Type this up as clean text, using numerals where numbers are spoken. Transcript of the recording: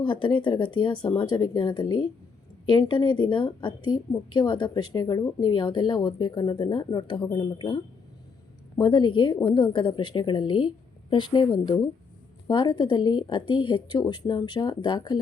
10ನೇ ತರಗತಿಯ ಸಮಾಜ ವಿಜ್ಞಾನದಲ್ಲಿ 8ನೇ ದಿನ ಅತಿ ಮುಖ್ಯವಾದ ಪ್ರಶ್ನೆಗಳು ನೀವು ಯಾವುದೆಲ್ಲ ಓದಬೇಕು ಅನ್ನೋದನ್ನು ನೋಡ್ತಾ ಹೋಗೋಣ ಮಕ್ಕಳ. ಮೊದಲಿಗೆ ಒಂದು ಅಂಕದ ಪ್ರಶ್ನೆಗಳಲ್ಲಿ ಪ್ರಶ್ನೆ 1, ಭಾರತದಲ್ಲಿ ಅತಿ ಹೆಚ್ಚು ಉಷ್ಣಾಂಶ.